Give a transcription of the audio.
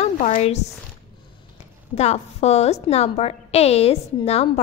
Numbers. The first number is number.